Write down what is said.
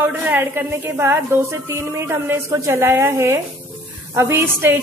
Powder add करने के बाद 2 से 3 मिनट हमने इसको चलाया है। अभी इस स्टेज।